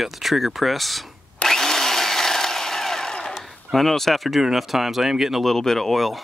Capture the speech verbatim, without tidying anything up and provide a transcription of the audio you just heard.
Got the trigger press. I notice after doing enough times I am getting a little bit of oil.